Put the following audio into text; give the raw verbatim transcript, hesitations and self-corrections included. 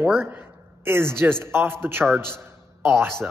Is just off the charts awesome.